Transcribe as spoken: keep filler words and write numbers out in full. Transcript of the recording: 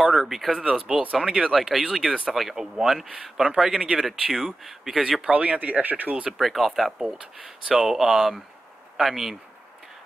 Harder because of those bolts. So I'm gonna give it like, I usually give this stuff like a one, but I'm probably gonna give it a two because you're probably gonna have to get extra tools to break off that bolt. So, um, I mean,